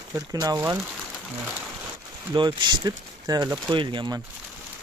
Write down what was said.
Bir kun avval loy pishitib tayyorlab qo'yilgan mana.